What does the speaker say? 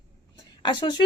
Azorpzi.